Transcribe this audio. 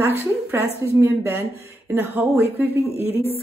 I'm actually impressed with me and Ben. In a whole week we've been eating.